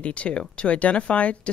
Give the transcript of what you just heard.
To identify,